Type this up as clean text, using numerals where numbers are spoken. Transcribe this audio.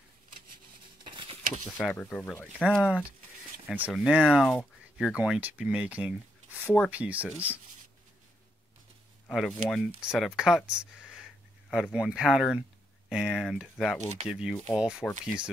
Flip the fabric over like that. And so now you're going to be making four pieces out of one set of cuts, out of one pattern, and that will give you all four pieces.